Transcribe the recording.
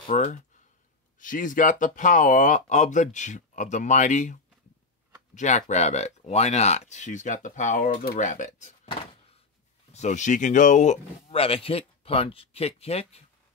She's got the power of the mighty Jackrabbit. Why not? She's got the power of the rabbit. So she can go rabbit kick, punch, kick, kick.